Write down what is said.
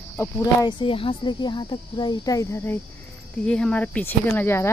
और पूरा ऐसे यहाँ से लेके यहाँ तक पूरा ईटा इधर है। तो ये हमारा पीछे का नज़ारा।